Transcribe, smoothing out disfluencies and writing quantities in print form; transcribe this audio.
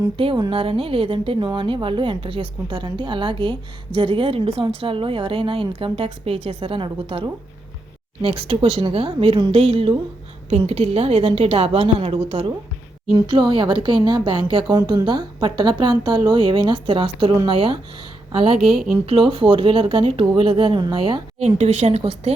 ఉంటే ఉన్నారని, లేదంటే నో అని వాళ్ళు ఎంటర్ చేసుకుంటారండి. అలాగే జరిగిన 2 సంవత్సరాల్లో ఎవరైనా income tax pay చేశారని అడుగుతారు. నెక్స్ట్ క్వశ్చన్గా మీరుండే ఇల్లు పెంకుటిల్లా లేదంటే డాబానా అని అడుగుతారు. ఇంట్లో ఎవరికైనా బ్యాంక్ అకౌంట్ ఉందా? పట్టణ ప్రాంతాల్లో ఏవైనా స్థిరాస్తులు ఉన్నాయా? అలాగే ఇంట్లో 4 వీలర్ కానీ 2 వీలర్ కానీ ఉన్నాయా? ఇంటి విషయానికి వస్తే.